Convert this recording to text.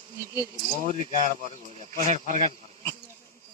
मौरी गाह्रो परेको हो, पछाडि फर्कान फर्का।